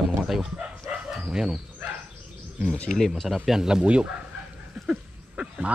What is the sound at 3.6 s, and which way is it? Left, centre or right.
Speech, centre.